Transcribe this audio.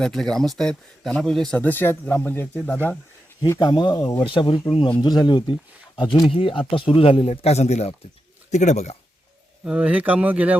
यातले ग्रामस्थ आहेत, त्यांना पाहिजे सदस्य आहेत ग्रामपंचायतचे. दादा, ही कामं वर्षापूर्वीपासून मंजूर झाली होती, अजूनही आता सुरू झालेली आहेत, काय सांगतील या बाबतीत? तिकडे बघा. हे कामं गेल्या.